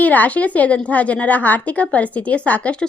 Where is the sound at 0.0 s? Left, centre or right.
Left.